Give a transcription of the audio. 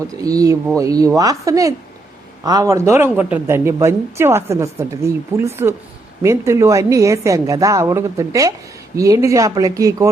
ఈ వాసనే ఆవిడ దూరం కొట్టద్దండి, మంచి వాసన వస్తుంటుంది. ఈ పులుసు మెంతులు అన్నీ వేసాం కదా, ఉడుకుతుంటే ఈ ఎండు చేపలకి.